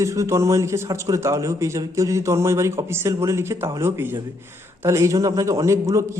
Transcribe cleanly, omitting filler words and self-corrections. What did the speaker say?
শুধু তন্ময় লিখে সার্চ করে তাহলেও পেয়ে যাবে, কেউ যদি তন্ময় বারিক অফিসিয়াল বলে লিখে তাহলেও পেয়ে যাবে। তাহলে এই জন্য আপনাকে অনেকগুলো।